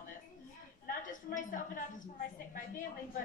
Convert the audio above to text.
Not just for myself and not just for my family, but